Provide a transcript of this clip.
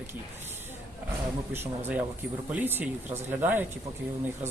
Такі. Ми пишемо заяву в кіберполіції, їх розглядають, і поки вони їх